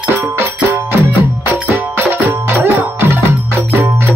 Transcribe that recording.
(no speech)